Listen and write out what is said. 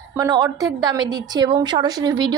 মানে অর্ধেক দামে দিচ্ছি এবং সরাসরি ভিডিও।